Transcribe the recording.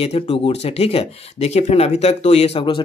थे to good से, ठीक है। देखिए फ्रेंड अभी तक तो ये सगरो।